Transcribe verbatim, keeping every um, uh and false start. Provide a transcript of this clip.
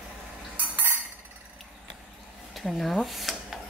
Turn off.